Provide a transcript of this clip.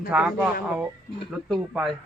เช้าก็เอารถตู้ไป